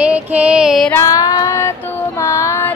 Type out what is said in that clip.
देखे राह तुम्हारी।